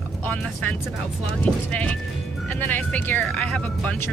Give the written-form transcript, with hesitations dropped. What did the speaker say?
On the fence about vlogging today, and then I figure I have a bunch of